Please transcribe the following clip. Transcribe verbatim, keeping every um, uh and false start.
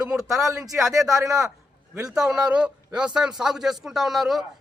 మూడు తరాల నుంచి అదే దారిన వెళ్తూ ఉన్నారు, వ్యవసాయం సాగు చేసుకుంటా ఉన్నారు.